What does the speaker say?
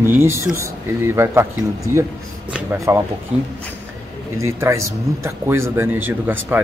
Vinícius, ele vai estar aqui no dia, ele vai falar um pouquinho. Ele traz muita coisa da energia do Gasparetto.